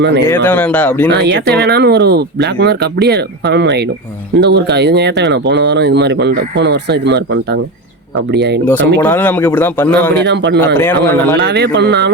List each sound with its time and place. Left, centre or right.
0.3 s speech: centre
1.2 s speech: right
8.3 s speech: right
8.6 s speech: centre
10.2 s speech: right
10.8 s speech: centre
11.3 s speech: right